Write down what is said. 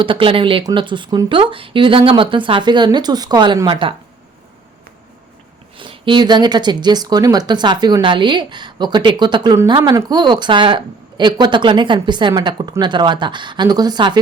తక్కువలు అనేవి లేకుండా చూసుకుంటూ ఈ విధంగా మొత్తం సాఫీగా చూసుకోవాలన్నమాట. ఈ విధంగా ఇట్లా చెక్ చేసుకొని మొత్తం సాఫీగా ఉండాలి. ఒకటి ఎక్కువ తక్కువలు ఉన్నా మనకు ఒకసారి ఎక్కువ తక్కువ అనేవి కనిపిస్తాయి అన్నమాట కుట్టుకున్న తర్వాత. అందుకోసం సాఫీ.